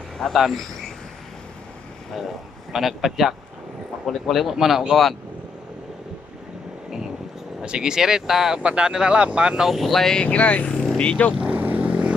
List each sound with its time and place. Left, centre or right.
0.3 s speech: centre
2.1 s speech: centre
7.6 s speech: centre
8.6 s speech: right
9.7 s speech: centre
10.2 s speech: left
11.5 s vehicle: right